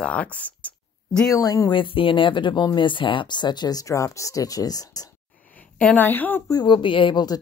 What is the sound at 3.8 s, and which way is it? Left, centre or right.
Speech, left.